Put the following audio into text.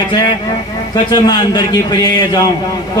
कच मैं अंदर की पर्याय जाऊं। तो।